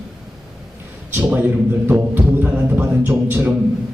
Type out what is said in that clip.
저와 여러분들도 2달란트 받은 종처럼.